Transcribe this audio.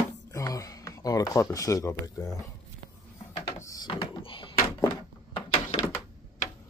Oh, the carpet should go back down. So.